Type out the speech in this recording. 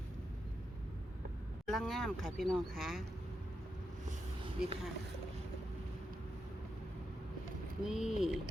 กำลังงามค่ะพี่น้องค่ะ นี่ค่ะ นี่